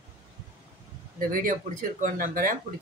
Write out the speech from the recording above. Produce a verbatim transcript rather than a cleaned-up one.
இந்த வீடியோ பிடிச்சிருக்கோன்னு நம்புகிறேன். பிடிச்சி.